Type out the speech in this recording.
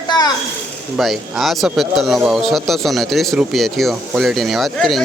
ભાઈ, આ સફેદ તલનો ભાવ 1730 રૂપિયા થયો. ક્વોલિટીની વાત કરીએ.